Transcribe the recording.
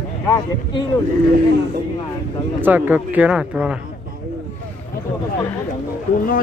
Txawj kawg kiag na tus no na.